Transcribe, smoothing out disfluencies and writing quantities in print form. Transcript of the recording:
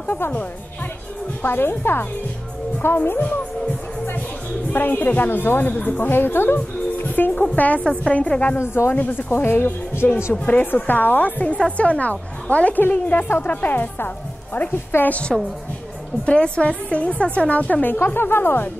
Qual é o valor? 40? Qual o mínimo? Para entregar nos ônibus e correio, tudo? 5 peças para entregar nos ônibus e correio. Gente, o preço tá, ó, sensacional. Olha que linda essa outra peça. Olha que fashion. O preço é sensacional também. Qual que é o valor?